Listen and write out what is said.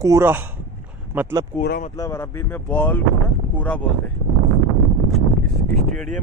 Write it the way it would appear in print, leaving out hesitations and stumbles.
कूरा मतलब अरबी में बॉल को ना कूरा बोलते हैं। इस स्टेडियम।